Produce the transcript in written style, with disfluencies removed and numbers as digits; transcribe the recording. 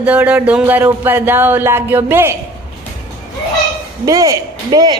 દોડો ડુંગર ઉપર દાવ લાગ્યો. બે બે બે.